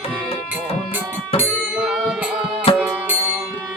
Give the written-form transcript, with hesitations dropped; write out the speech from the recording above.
Banamala.